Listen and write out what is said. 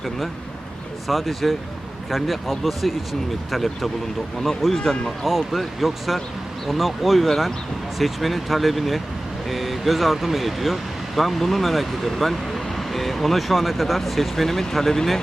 Sadece kendi ablası için mi talepte bulundu ona, o yüzden mi aldı, yoksa ona oy veren seçmenin talebini göz ardı mı ediyor? Ben bunu merak ediyorum. Ben ona şu ana kadar seçmenimin talebini